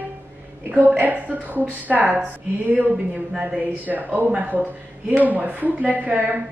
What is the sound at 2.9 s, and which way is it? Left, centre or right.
Speech, centre.